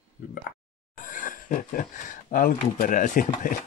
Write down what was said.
Hyvä. Alkuperäisiä.